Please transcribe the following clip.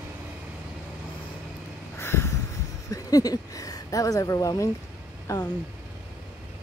That was overwhelming.